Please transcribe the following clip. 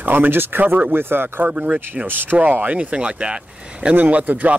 And just cover it with carbon-rich, straw, anything like that, and then let the drop.